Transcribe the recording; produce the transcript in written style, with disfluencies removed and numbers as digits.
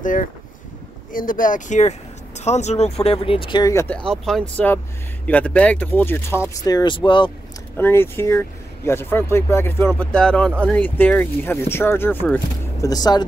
There. In the back here, tons of room for whatever you need to carry. You got the Alpine sub, you got the bag to hold your tops there as well. Underneath here, you got your front plate bracket if you want to put that on. Underneath there, you have your charger for the side of